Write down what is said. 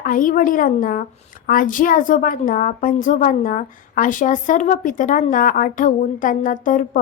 आई वडिलांना, आजी आजोबांना, पणजोबांना अशा सर्व पितरांना आठवून त्यांना तर्पण.